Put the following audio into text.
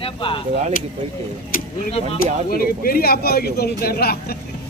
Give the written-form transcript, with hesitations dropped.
இப்போ வேலைக்கு போயிட்டு வண்டி உனக்கு பெரிய அப்பா வைக்க சொல்லிட்டாரா?